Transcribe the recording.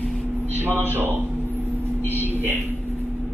下之庄、一心殿。